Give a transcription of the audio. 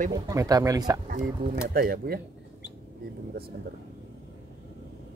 Ibu? Meta Melisa. Ibu Meta ya, Bu ya. Ibu Meta sebentar.